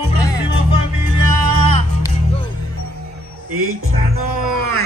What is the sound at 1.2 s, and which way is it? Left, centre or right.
Music, right.